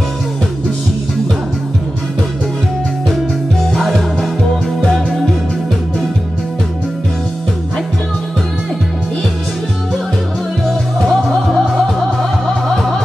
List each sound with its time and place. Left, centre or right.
3.7 s music: centre
11.0 s music: centre